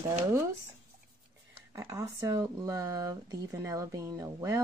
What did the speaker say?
Those. I also love the Vanilla Bean Noel.